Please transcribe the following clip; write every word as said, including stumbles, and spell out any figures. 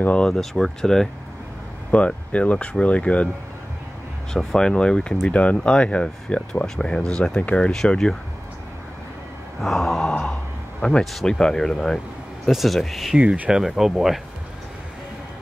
All of this work today, but it looks really good. So finally we can be done. I have yet to wash my hands, as I think I already showed you. Oh, I might sleep out here tonight. This is a huge hammock. Oh boy.